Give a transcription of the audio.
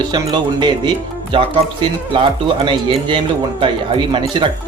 విషయంలో ఉండేది జాకోబ్సిన్ ప్లాటు అనే ఎంజైమ్లు ఉంటాయి. అవి మనిషి రక్తం.